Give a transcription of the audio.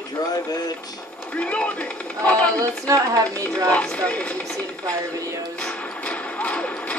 Drive it. Reloading! Let's not have me drive stuff if you've seen prior videos.